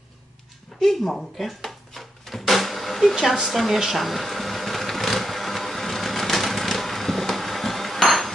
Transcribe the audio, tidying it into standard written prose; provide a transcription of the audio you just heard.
I mąkę. I ciasto mieszamy.